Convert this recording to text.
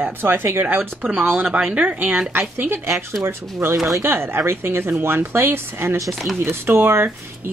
So I figured I would just put them all in a binder, and I think it actually works really, really good. Everything is in one place, and it's just easy to store,